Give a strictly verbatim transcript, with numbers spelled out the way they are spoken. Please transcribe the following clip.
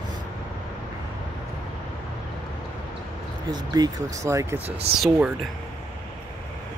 His beak looks like it's a sword.